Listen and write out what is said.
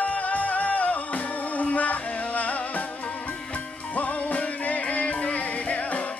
My love, oh,